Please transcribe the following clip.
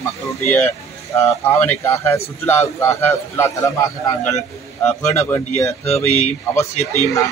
மக்களுடைய பாவனைக்காக, சுற்றுலாவுக்காக, சுற்றுலா தலமாக நாங்கள் பேண வேண்டிய தேவையையும் அவசியத்தையும் நாங்கள்.